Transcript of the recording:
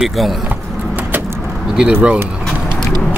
Get going. Get it rolling.